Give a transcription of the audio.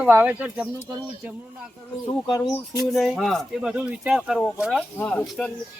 વાવેતર ચમનું કરવું, ચમનું ના કરવું, શું કરવું શું નહીં, એ બધું વિચાર કરવો પડે. નુકસાન.